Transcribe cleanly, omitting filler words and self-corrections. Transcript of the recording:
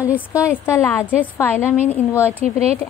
Mollusca is the largest phylum in invertebrate.